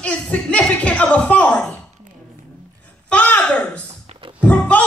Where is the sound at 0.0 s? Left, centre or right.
Centre.